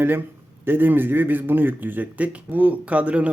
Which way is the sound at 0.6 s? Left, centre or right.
Right.